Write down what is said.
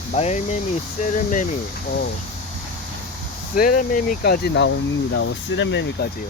말매미, 세르매미, 세레매미까지 나옵니다. 세레매미까지.